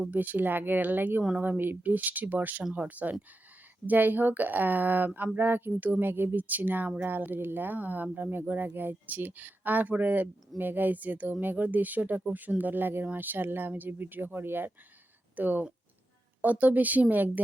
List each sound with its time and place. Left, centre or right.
0.1 s speech: right